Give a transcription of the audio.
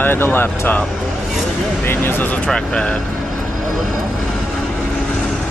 The laptop being used as a trackpad.